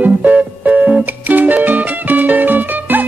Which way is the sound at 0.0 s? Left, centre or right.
Right.